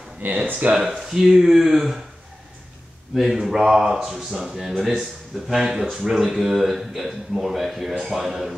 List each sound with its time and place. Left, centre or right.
0.2 s speech: right
0.8 s speech: centre
3.2 s speech: centre